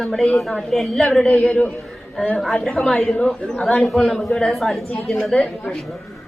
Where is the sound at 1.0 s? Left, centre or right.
Centre.